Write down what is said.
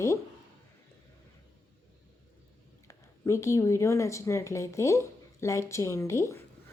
మీకు ఈ వీడియో నచ్చినట్లయితే లైక్ చేయండి.